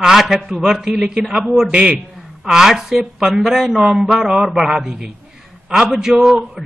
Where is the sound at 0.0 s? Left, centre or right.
Centre.